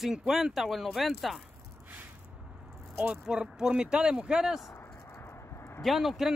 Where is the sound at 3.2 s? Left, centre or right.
Centre.